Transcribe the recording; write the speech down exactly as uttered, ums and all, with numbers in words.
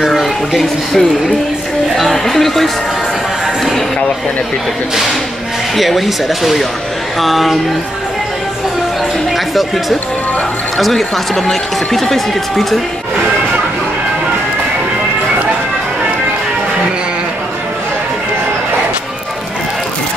We're getting some food. Uh, what's the name of the place? California Pizza Kitchen. Yeah, what he said. That's where we are. Um, I felt pizza. I was gonna get pasta, but I'm like, it's a pizza place, you get pizza.